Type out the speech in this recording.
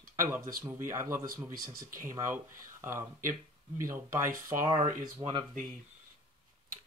I love this movie. I've loved this movie since it came out. It, by far is one of the